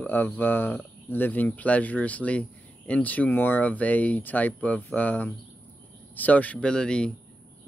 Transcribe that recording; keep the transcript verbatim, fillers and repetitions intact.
Of uh, living pleasurously into more of a type of um, sociability.